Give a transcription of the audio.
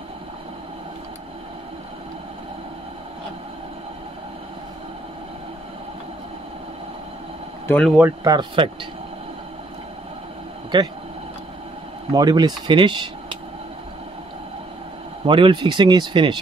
12 volt perfect. Okay, module is finished. Module fixing is finished.